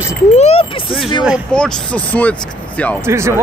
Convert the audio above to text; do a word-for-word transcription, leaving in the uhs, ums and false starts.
Уп, и се свива повече с сунец като цяло. Той.